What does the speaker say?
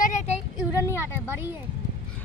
उधर नहीं आता है, बड़ी है।